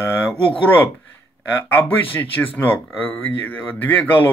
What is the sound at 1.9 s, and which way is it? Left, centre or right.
A man's voice, left.